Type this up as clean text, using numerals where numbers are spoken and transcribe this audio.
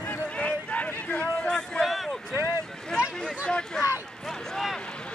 15 seconds. 15 seconds.